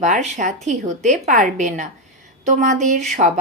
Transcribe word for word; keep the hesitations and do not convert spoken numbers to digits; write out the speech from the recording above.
সাথী হতে পারবে না। তোমাদের সবার।